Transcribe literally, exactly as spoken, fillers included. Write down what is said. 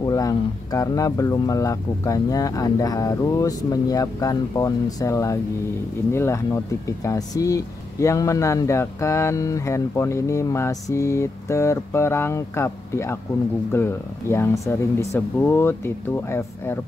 Ulang. Karena belum melakukannya, Anda harus menyiapkan ponsel lagi. Inilah notifikasi yang menandakan handphone ini masih terperangkap di akun Google yang sering disebut itu F R.